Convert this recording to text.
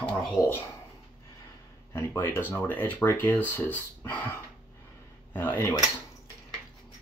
On a hole. Anybody doesn't know what an edge break is anyways.